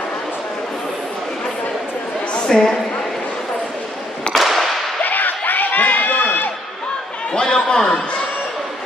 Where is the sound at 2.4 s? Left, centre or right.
Left.